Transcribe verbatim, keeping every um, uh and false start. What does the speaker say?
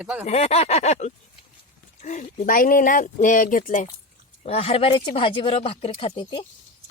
बाईने ना हे घेतलंय हरभऱ्याची भाजी बरोबर भाकरी खाते ती.